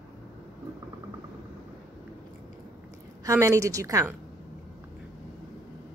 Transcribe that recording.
How many did you count?